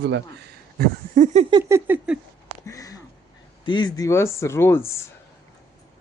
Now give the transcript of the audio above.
तुला. 30 दिवस रोज.